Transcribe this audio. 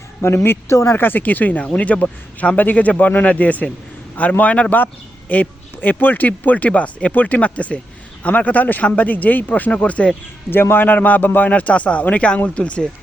মানে মৃত্যু ওনার কাছে কিছুই না। উনি যে সাংবাদিকের যে বর্ণনা দিয়েছেন, আর ময়নার বাপ এই পোলট্রি বাস, এই পোলট্রি মারতেছে। আমার কথা হলো, সাংবাদিক যেই প্রশ্ন করছে যে ময়নার মা বা ময়নার চাচা অনেকে আঙুল তুলছে।